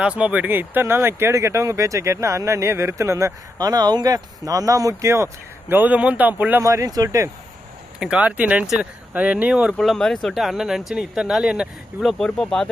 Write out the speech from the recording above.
நாசமாக போயிட்டுங்க. இத்தனை நாள் நான் கேடு கெட்டவங்க பேச்சை கேட்டேன்னா அண்ணனே வெறுத்துன்னு இருந்தேன். ஆனால் அவங்க நான் தான் முக்கியம், கௌதமும் தான் புள்ள மாதிரின்னு சொல்லிட்டு கார்த்தி நினச்சி என்னையும் ஒரு புள்ள மாதிரி சொல்லிட்டு அண்ணன் நினச்சின்னு இத்தனை நாள் என்ன இவ்வளோ பொறுப்பாக பார்த்து.